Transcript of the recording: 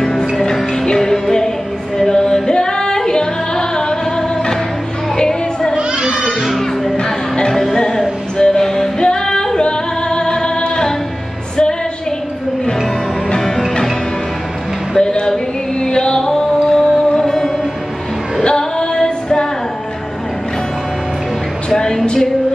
You're the ways that on the young isn't the season, and the lambs that on the run, searching for me. But are we all lost out, trying to